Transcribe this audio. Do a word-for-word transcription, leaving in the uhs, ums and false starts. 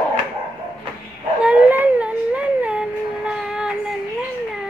La la la la la la la la.